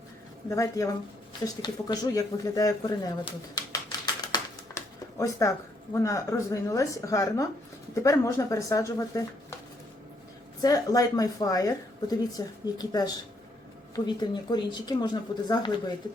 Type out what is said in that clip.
Давайте я вам все ж таки покажу, як виглядає коренева тут. Ось так вона розвинулась гарно. І тепер можна пересаджувати. Це Light My Fire. Подивіться, які теж повітряні корінчики можна буде заглибити.